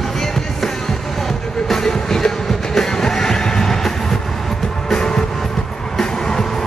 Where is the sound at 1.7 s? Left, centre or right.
Centre.